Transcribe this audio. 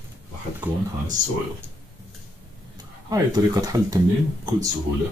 راح تكون has soil. هاي طريقة حل التمرين بكل سهولة.